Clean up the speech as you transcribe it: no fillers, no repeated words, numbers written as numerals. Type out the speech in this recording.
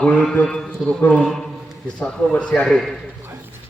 गुळ उद्योग सुरू करून हे सातवं वर्ष आहे.